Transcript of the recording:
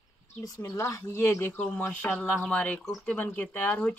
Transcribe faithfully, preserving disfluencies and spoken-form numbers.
बिस्मिल्लाह। ये देखो माशाल्लाह हमारे कोफ्ते बन के तैयार हो।